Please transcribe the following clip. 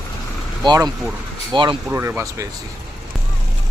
বহরমপুর, বহরমপুর রোডের বাস পেয়েছি।